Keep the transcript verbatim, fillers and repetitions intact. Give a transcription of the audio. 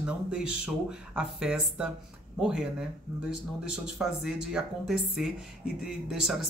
Não deixou a festa morrer, né? Não deixou de fazer, de acontecer e de deixar as